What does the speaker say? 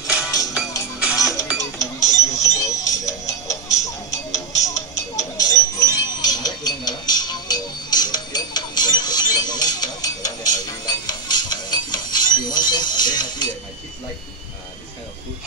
In the early days, maybe 8 years ago, and then I was introduced to the Gudang Garam here. And I like Gudang Garam, so we work here. And then the Gudang Garam plus the one that I really like is Papaya tea. In one sense, I'm very happy that my kids like this kind of food.